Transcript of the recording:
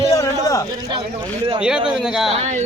25.